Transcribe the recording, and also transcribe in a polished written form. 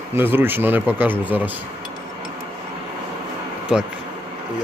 Незручно, не покажу зараз. Так.